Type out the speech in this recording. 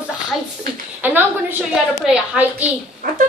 A high C. And now I'm going to show you how to play a high E. I thought.